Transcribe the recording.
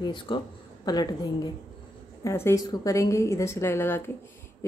इसको पलट देंगे। ऐसे इसको करेंगे, इधर सिलाई लगा के।